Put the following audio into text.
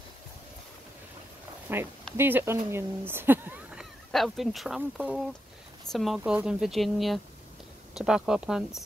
Right, these are onions that have been trampled. Some more Golden Virginia tobacco plants.